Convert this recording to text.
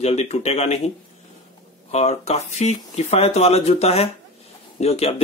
जल्दी टूटेगा नहीं और काफी किफायत वाला जूता है, जो कि आप।